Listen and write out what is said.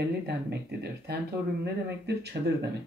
denmektedir. Tentorium ne demektir? Çadır demek.